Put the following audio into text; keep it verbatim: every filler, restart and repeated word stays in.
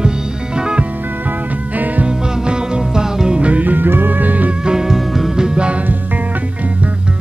And my heart will follow where you go, there you go, goodbye.